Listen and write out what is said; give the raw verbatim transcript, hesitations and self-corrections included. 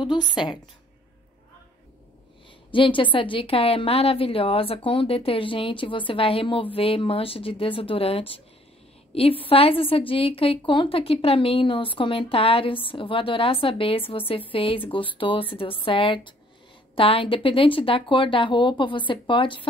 Tudo certo. Gente, essa dica é maravilhosa. Com o detergente você vai remover mancha de desodorante. E faz essa dica e conta aqui pra mim nos comentários. Eu vou adorar saber se você fez, gostou, se deu certo, tá? Independente da cor da roupa, você pode fazer.